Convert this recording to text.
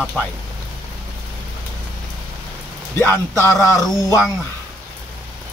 Apai. Di antara ruang.